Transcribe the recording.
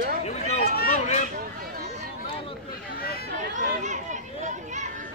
Here we go. Come on, Em.